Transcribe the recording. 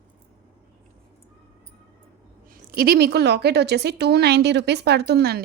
ఇది మీకు లాకెట్ వచ్చేసి 290 రూపీస్ పడుతుందండి.